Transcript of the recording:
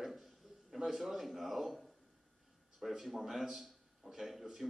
Anybody feel anything? No. Let's wait a few more minutes. Okay, do a few